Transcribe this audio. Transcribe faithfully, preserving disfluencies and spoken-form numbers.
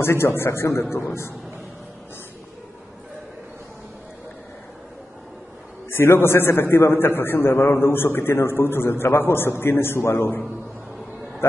Hecho abstracción de todo eso. Si luego se hace efectivamente la fracción del valor de uso que tienen los productos del trabajo, se obtiene su valor.